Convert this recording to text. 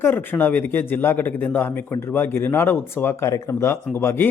ರಕ್ಷಣಾ ವೇದಿಕೆ ಜಿಲ್ಲಾ ಘಟಕದಿಂದ ಹಮ್ಮಿಕೊಂಡಿರುವ ಗಿರಿನಾಡ ಉತ್ಸವ ಕಾರ್ಯಕ್ರಮದ ಅಂಗವಾಗಿ.